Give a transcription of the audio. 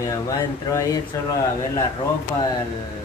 Mi mamá entró ahí solo a ver la ropa,